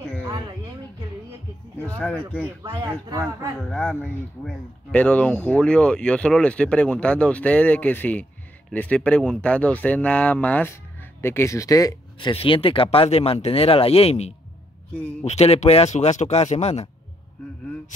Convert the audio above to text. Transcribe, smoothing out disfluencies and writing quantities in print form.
A la Jamie que le diga que sí se va, No sabe quién pero que vaya a es Juan trabajar. Colorado, me dijo él. Pero don Julio, yo solo le estoy preguntando a usted de que si, le estoy preguntando a usted nada más de que si usted se siente capaz de mantener a la Jamie. Sí. Usted le puede dar su gasto cada semana.